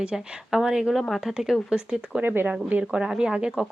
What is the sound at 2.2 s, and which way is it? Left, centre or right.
Speech, right.